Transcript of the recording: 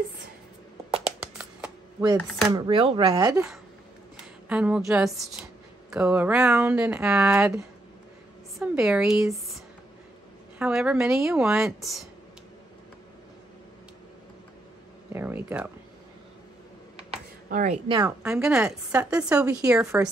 With some real red, and we'll just go around and add some berries, however many you want. There we go. All right, now I'm gonna set this over here for a